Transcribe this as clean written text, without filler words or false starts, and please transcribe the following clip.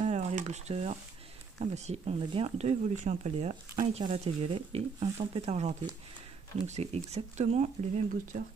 Alors les boosters, ah bah si, on a bien deux évolutions à Paléa, un écarlate et violet et un tempête argenté. Donc c'est exactement les mêmes boosters.